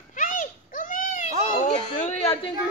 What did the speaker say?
Hey, come here. Oh, Billy, I think we